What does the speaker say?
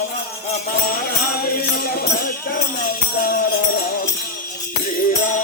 Shriram.